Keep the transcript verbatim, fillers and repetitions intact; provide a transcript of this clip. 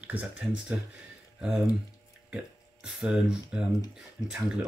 because that tends to um, get the fern um, and tangle it.